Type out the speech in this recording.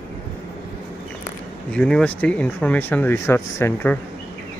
University Information Research Centre.